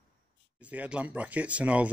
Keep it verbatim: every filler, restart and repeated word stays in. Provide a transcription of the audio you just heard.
The headlamp brackets and all.